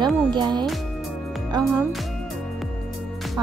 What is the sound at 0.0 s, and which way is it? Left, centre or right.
Music, centre.